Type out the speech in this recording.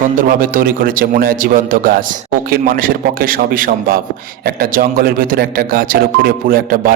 সুন্দরভাবে তৈরি করেছে, মনে হয় জীবন্ত গাছ। শৌখিন মানুষের পক্ষে সবই সম্ভব। একটা জঙ্গলের ভেতরে একটা গাছের উপরে পুরো একটা।